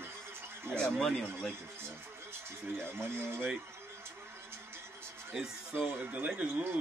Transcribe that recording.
I got money on the Lakers, bro. You said you got money on the Lakers? It's so if the Lakers lose.